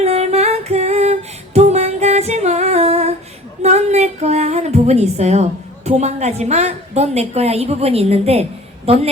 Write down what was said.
놀랄 만큼 도망가지 마, 넌 내 거야 하는 부분이 있어요. 도망가지 마, 넌 내 거야 이 부분이 있는데 넌 내